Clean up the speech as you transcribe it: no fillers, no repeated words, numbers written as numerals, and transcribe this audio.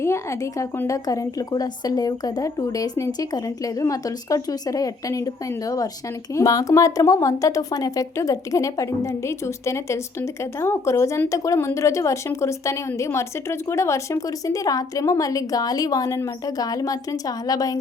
అది కాకుండా కరెంట్లు కూడా అస్సలు లేవు కదా, 2 డేస్ నుంచి కరెంట్ లేదు. మా తులసి కోట చూసారా ఎట్ట నిండిపోయిందో వర్షానికి. మాకు మాత్రము మొంథా తుఫాన్ ఎఫెక్ట్ గట్టిగానే పడిందండి, చూస్తేనే తెలుస్తుంది కదా. ఒక రోజంతా కూడా ముందు రోజు వర్షం కురుస్తానే ఉంది, మరుసటి రోజు కూడా వర్షం కురిసింది. రాత్రేమో మళ్ళీ గాలి వాన అనమాట. గాలి మాత్రం చాలా భయంకరంగా.